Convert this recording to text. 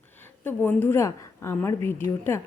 তো বন্ধুরা, আমার ভিডিওটা।